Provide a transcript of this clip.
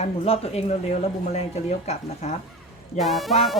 หมุนรอบตัวเองเร็วๆแล้วบูมเมอแรงจะเลี้ยวกลับนะครับ อย่าขว้าง